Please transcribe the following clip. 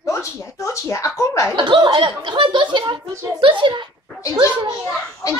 躲起来，躲起来，阿公来了！阿公来了，赶快躲起来，躲起来，躲起来！